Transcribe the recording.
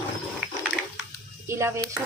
ఇలా వేసిన.